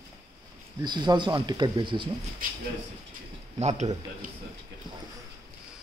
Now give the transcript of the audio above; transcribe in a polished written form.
This is also on ticket basis, no? Yes, ticket. Not That is a ticket counter.